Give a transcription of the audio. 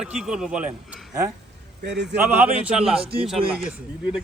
কি করবো বলেন? হ্যাঁ, তবে হবে ইনশাল্লাহ, ইনশাল্লাহ।